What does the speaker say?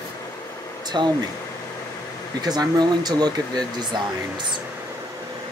Tell me, because I'm willing to look at the designs.